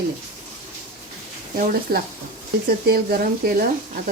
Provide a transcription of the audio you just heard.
एवढंच लागतं. तिचं तेल गरम केलं आता.